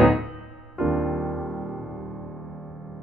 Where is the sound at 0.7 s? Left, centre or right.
Centre.